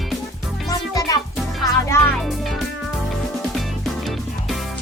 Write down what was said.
มันจะดับกลิ่นคาวได้